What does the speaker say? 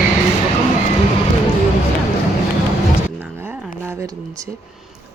இந்த பக்கம் இருந்து ஏறி போய் அந்த பக்கம் இறங்குற மாதிரி வச்சுருந்தாங்க. நல்லாவே இருந்துச்சு.